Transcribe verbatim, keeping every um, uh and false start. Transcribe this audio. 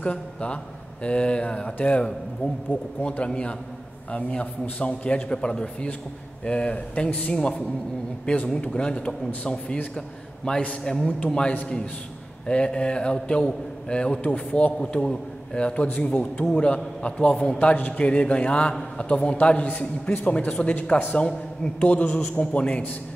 Tá? É, até vou um pouco contra a minha, a minha função, que é de preparador físico. É, tem sim uma, um, um peso muito grande a tua condição física, mas é muito mais que isso. É, é, é o teu, é o teu foco, o teu, é a tua desenvoltura, a tua vontade de querer ganhar, a tua vontade de, e principalmente a sua dedicação em todos os componentes.